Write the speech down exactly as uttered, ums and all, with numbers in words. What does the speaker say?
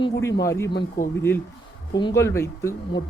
குடி மாரியம்மன் கோவிலில் பொங்கல் வைத்து.